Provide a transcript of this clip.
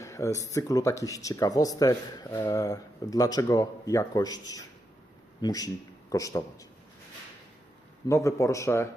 Z cyklu takich ciekawostek, dlaczego jakość musi kosztować. Nowy Porsche.